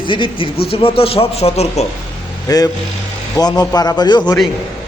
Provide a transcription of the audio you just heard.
যেটি ত্রিভুজের মতো সব সতর্ক। বন পারাপারিও হরিণ।